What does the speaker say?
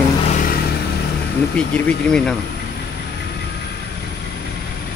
ഇന്ന് പീക്കിരി പീക്കിരി മീനാണ്.